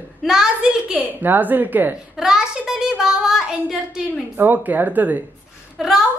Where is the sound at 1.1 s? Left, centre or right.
Right.